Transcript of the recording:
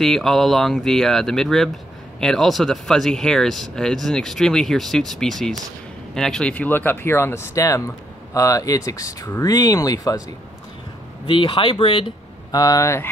See all along the midrib, and also the fuzzy hairs. It's an extremely hirsute species. And actually, if you look up here on the stem, it's extremely fuzzy. The hybrid